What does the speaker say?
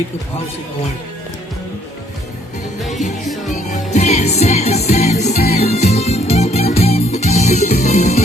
Of Housing Award.